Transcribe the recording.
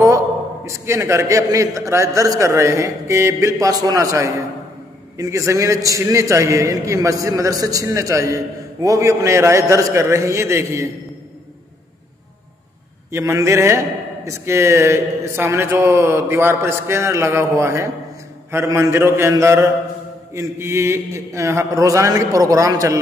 को स्कैन करके अपनी राय दर्ज कर रहे हैं कि बिल पास होना चाहिए, इनकी ज़मीनें छीननी चाहिए, इनकी मस्जिद मदरसे छीनने चाहिए। वो भी अपने राय दर्ज कर रहे हैं। ये देखिए, ये मंदिर है, इसके सामने जो दीवार पर स्कैनर लगा हुआ है, हर मंदिरों के अंदर इनकी रोज़ाना इनके प्रोग्राम चल।